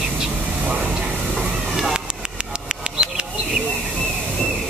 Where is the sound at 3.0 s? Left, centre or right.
Centre.